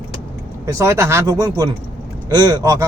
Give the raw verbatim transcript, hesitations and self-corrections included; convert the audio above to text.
ไปซอยทหารพวกเมืองพุ่นเออออก